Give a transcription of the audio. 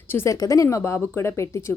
చూసారు కదా, నేను మా బాబుకు కూడా పెట్టి.